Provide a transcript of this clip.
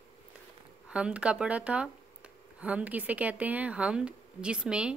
हम्द का पढ़ा था। हम्द किसे कहते हैं? हम्द जिसमें